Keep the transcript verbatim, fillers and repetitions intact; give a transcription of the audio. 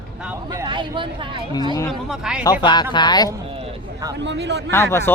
มาขายเพิ่นขาย อืม เขาฝากขาย มันบ่มีรถมา เฮาผส